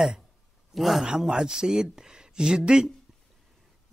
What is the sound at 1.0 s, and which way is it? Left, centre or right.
Speech, centre.